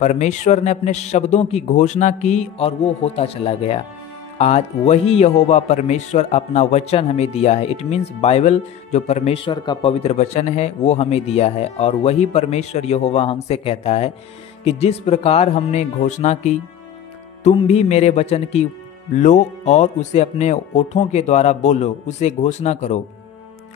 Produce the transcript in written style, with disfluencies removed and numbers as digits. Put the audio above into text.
परमेश्वर ने अपने शब्दों की घोषणा की और वो होता चला गया। आज वही यहोवा परमेश्वर अपना वचन हमें दिया है। It means Bible जो परमेश्वर का पवित्र वचन है वो हमें दिया है। और वही परमेश्वर यहोवा हमसे कहता है कि जिस प्रकार हमने घोषणा की, तुम भी मेरे वचन की लो और उसे अपने ओठों के द्वारा बोलो, उसे घोषणा करो।